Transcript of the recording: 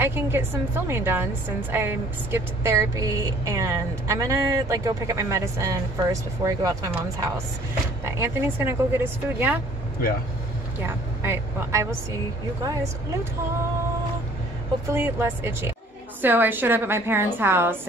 I can get some filming done since I skipped therapy, and I'm gonna like go pick up my medicine first before I go out to my mom's house. But Anthony's gonna go get his food, yeah? Yeah. Yeah. All right. Well, I will see you guys later. Hopefully less itchy. So I showed up at my parents' house.